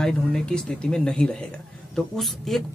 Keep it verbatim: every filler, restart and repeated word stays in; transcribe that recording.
होने की स्थिति में नहीं रहेगा। तो उस एक।